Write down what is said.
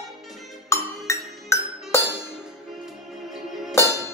(no speech)